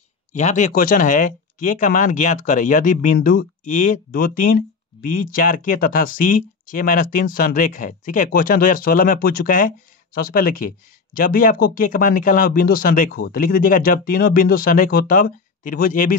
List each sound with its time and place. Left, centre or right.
0.3 s speech: left